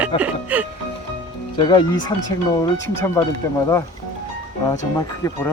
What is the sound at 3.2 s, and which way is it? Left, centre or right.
Speech, centre.